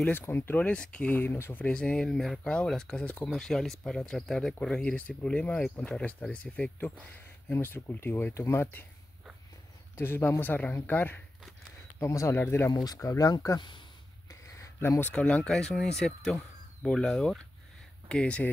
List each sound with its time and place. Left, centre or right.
0.2 s speech: left
0.7 s speech: centre
1.2 s speech: left
1.7 s speech: centre
7.4 s speech: left
9.9 s speech: left
12.0 s speech: left
12.4 s speech: left
12.7 s speech: left
14.8 s speech: left
15.1 s speech: centre